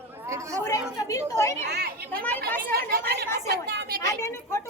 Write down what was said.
ખવડાવ્યું તો બિલ તો હોય ને. તમારી પાસે હોય ને અમારી પાસે હોય. આ બેને ખોટું.